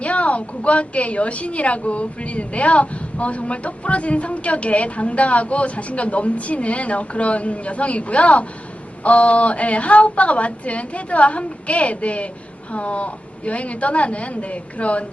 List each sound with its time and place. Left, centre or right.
0.0 s a woman's voice: left